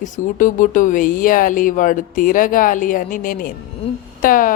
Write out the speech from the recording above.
suit boot వెయ్యాలి, వాడు తిరగాలి అని నేను ఎంత